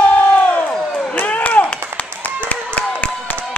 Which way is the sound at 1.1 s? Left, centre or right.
Left.